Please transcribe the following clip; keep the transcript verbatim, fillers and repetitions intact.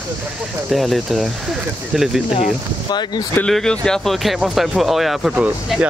Det er lidt, øh, det er lidt vildt det hele. Folkens, det lykkedes. Jeg har fået kamerastand på, og jeg er på et båd. Jeg